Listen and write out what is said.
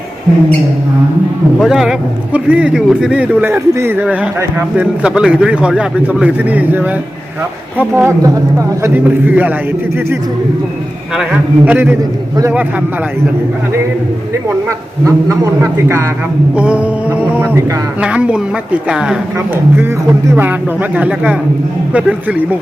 ขออนุญาตครับ คุณพี่อยู่ที่นี่ดูแลที่นี่ใช่ไหมฮะ ใช่ครับ เป็นสัปเหร่ออยู่ที่ขออนุญาตเป็นสัปเหร่อที่นี่ใช่ไหม ครับ พอจะอธิบายอันนี้มันคืออะไรที่ อะไรฮะ อันนี้นี่เขาเรียกว่าทำอะไรกันเนี่ย อันนี้นิมนต์มัดน้ำมนต์มัติกาครับ โอ้ น้ำมนต์มัติกา น้ำมนต์มัติกา ครับผม คือคนที่วางดอกไม้จันทร์แล้วก็เพื่อเป็นสิริมง